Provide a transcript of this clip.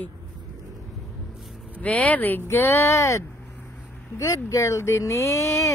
Very good. Good girl, Denise.